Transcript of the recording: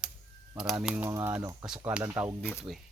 Maraming mga ano, kasukalan tawag dito eh.